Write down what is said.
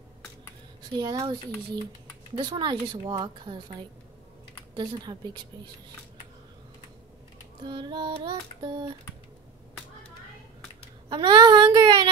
So yeah, that was easy. This one I just walk because like doesn't have big spaces. Da, da, da, da. I'm not hungry right now.